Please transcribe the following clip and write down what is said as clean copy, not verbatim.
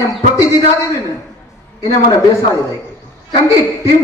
પ્રતિનિધિ હતી ને એને મને બેસાડી રાખી, કારણ કે ટીમ.